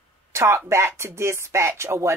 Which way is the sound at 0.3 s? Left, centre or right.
Right.